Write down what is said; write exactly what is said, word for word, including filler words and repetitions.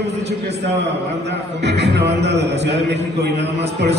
Hemos dicho que esta banda es una banda de la Ciudad de México y nada más por eso.